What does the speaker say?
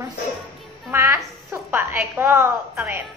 Masuk, masuk Pak Eko, keren.